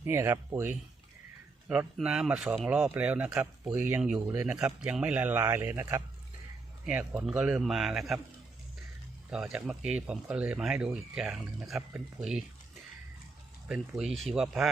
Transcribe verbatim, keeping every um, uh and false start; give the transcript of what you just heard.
นี่ครับปุ๋ย รดน้ำมาสองรอบแล้วนะครับ ปุ๋ยยังอยู่เลยนะครับ ยังไม่ละลายเลยนะครับ เนี่ยขนก็เริ่มมาแล้วครับ ต่อจากเมื่อกี้ผมก็เลยมาให้ดูอีกอย่างหนึ่งนะครับ เป็นปุ๋ย เป็นปุ๋ยชีวภาพ